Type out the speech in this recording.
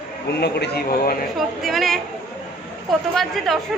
পূর্ণ করেছি ভগবানের। সত্যি মানে কতবার যে দর্শন।